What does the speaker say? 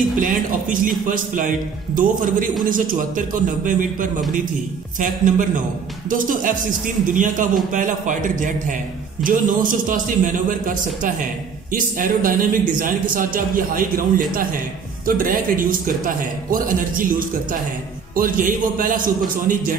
Planned officially first flight 2 फरवरी 1974 को 90 minute पर मबनी थी। Fact number 9। दोस्तों F-16 दुनिया का वो पहला फाइटर जेट है जो 987 मैनूवर कर सकता है। इस एरोडायनामिक डिजाइन के साथ जब ये हाई ग्राउंड लेता है तो ड्रैग रिड्यूस करता है और एनर्जी लूज करता है और यही वो पहला सुपरसोनिक जेट।